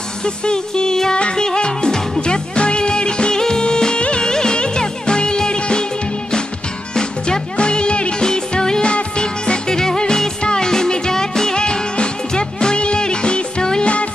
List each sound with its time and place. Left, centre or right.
0.2 s speech: left
1.1 s music: left
3.6 s music of bollywood: left
4.2 s music: left
7.0 s music: left
8.2 s music: left